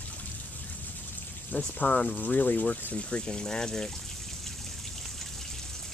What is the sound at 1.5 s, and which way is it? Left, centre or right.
Speech, left.